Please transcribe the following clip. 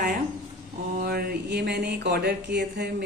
आया और ये मैंने एक ऑर्डर किए थे।